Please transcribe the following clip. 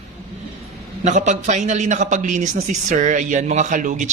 Finally nakapaglinis na si Sir. Ayan, mga kalugit.